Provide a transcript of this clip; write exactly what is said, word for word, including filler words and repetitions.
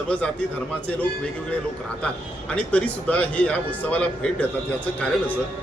सर्व जाती धर्माचे लोक, वेगवेगळे लोक राहतात आणि तरीसुद्धा हे या उत्सवाला भेट देतात. याचं कारण असं.